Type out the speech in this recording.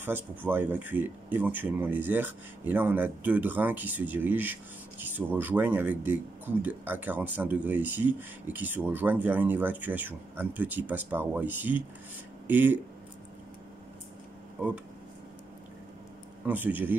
Pour pouvoir évacuer éventuellement les airs. Et là, on a deux drains qui se dirigent, qui se rejoignent avec des coudes à 45 degrés ici et qui se rejoignent vers une évacuation. Un petit passe-paroi ici et hop, on se dirige.